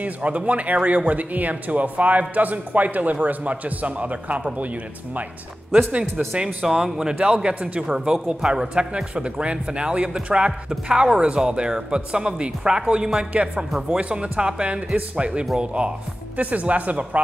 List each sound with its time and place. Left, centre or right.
0.0 s speech: right
5.8 s a man's voice: right
8.9 s a man's voice: right